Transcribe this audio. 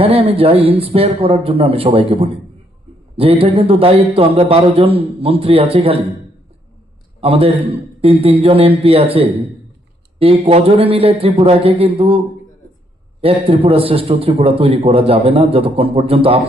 এখানে আমি যাই, ইন্সপায়ার করার জন্য আমি সবাইকে বলি যে এটা কিন্তু দায়িত্ব। আমরা 12 জন মন্ত্রী আছে খালি, আমাদের তিনজন এমপি আছে, এই কজনে মিলে ত্রিপুরাকে কিন্তু এক ত্রিপুরা শ্রেষ্ঠ ত্রিপুরা তৈরি করা যাবে না যতক্ষণ পর্যন্ত।